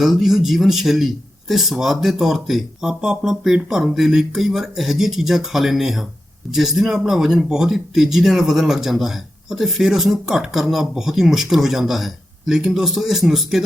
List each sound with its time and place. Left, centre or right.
0.0 s speech: centre